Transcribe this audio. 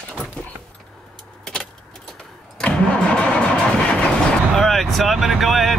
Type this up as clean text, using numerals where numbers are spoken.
All right, so I'm gonna go ahead